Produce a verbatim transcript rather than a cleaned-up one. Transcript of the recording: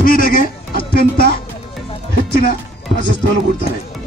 ಕ್ರೀಡೆಗೆ ಅತ್ಯಂತ ಹೆಚ್ಚಿನ ಪ್ರಾಶಸ್ತ್ಯವನ್ನು ಕೊಡ್ತಾರೆ.